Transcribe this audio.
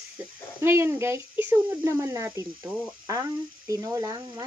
Ngayon guys, isunod naman natin to, ang tinolang.